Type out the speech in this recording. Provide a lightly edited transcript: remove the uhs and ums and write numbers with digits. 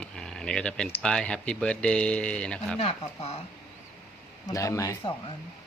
อันนี้ก็จะเป็นป้าย Happy Birthday นะครับ มันหนักอะป๊ามัน ได้ไหม ต้องมีสองอัน